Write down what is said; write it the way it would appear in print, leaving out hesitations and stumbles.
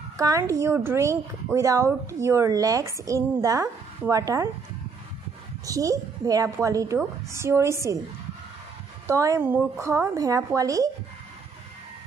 Can't you drink without your legs in the water?" C ভেড়া পোৱালিটোক চিঞৰিছিল, "তই মূৰ্খ ভেড়া পোৱালি।